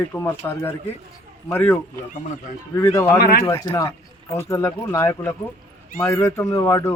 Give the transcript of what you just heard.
Kumar sir గారికి మరియు వివిధ వార్డు నుంచి వచ్చిన కౌన్సిలర్లకు, నాయకులకు, మా 29వ వార్డు.